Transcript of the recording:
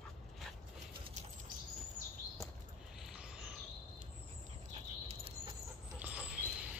(no speech)